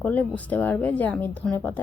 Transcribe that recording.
করলে বুঝতে পারবে যে আমি ধনেপাতা।